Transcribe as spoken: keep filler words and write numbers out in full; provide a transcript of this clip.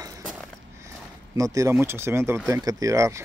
No tira mucho cemento, lo tienen que tirar.